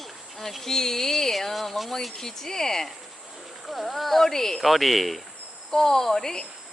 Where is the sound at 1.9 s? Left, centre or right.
Centre.